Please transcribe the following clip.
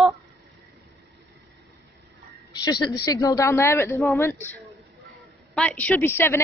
It's just at the signal down there at the moment. Right, it should be 7.